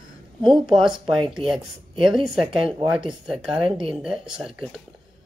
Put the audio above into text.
Move past point X. Every second, what is the current in the circuit?